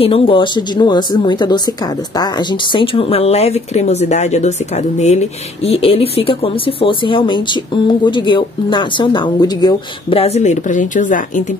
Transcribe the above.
Quem não gosta de nuances muito adocicadas, tá? A gente sente uma leve cremosidade adocicado nele e ele fica como se fosse realmente um Good Girl nacional, um Good Girl brasileiro, pra gente usar em temporada.